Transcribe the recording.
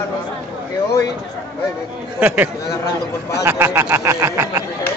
Que hoy, estoy agarrando por parte.